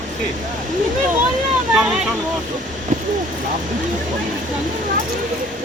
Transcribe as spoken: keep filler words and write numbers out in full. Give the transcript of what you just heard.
তুমি বললে। চলো চলো চলো।